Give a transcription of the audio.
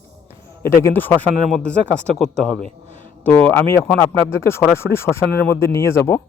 এটা কিন্তু শ্মশানের মধ্যে যে কাজটা করতে হবে। তো আমি এখন আপনাদেরকে সরাসরি শ্মশানের মধ্যে নিয়ে যাব।